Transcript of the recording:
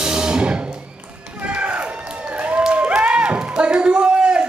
Thank you, everyone!